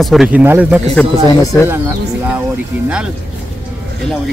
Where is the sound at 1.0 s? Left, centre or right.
Centre.